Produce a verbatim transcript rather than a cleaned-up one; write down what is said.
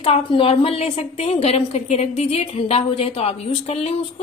आप नॉर्मल ले सकते हैं, गर्म करके रख दीजिए, ठंडा हो जाए तो आप यूज कर लें उसको।